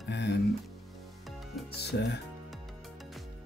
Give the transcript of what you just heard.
Let's